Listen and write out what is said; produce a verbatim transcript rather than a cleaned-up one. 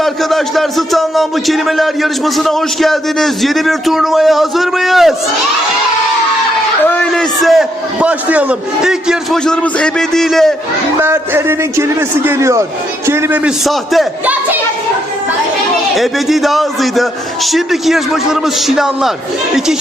Arkadaşlar, zıt anlamlı kelimeler yarışmasına hoş geldiniz. Yeni bir turnuvaya hazır mıyız? Öyleyse başlayalım. İlk yarışmacılarımız Ebedi ile Mert Eren'in kelimesi geliyor. Kelimemiz sahte. Ebedi daha hızlıydı. Şimdiki yarışmacılarımız Şinanlar. İki.